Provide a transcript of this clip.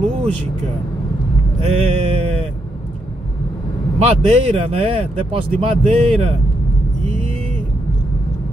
Metalúrgica, madeira, né? Depósito de madeira e.